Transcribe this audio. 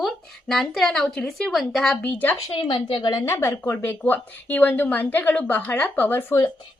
ನಂತರ ನಾವು ತಿಳಿಸಿರುವಂತಹ ಬೀಜಾಕ್ಷರಿ ಮಂತ್ರಗಳನ್ನು ಬರ್ಕೊಳ್ಬೇಕು. ಈ ಒಂದು ಮಂತ್ರಗಳು ಬಹಳ ಪವರ್ಫುಲ್.